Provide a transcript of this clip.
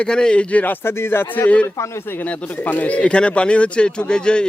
এখানে এই যে রাস্তা দিয়ে যাচ্ছে, পানি হয়েছে এখানে, এতটুকু পানি হয়েছে। এখানে পানি হচ্ছে এইটুকু, এই যে।